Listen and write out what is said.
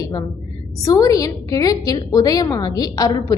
தெய்வம். சூரியன் கிழக்கில் உதயமாகி அருள்.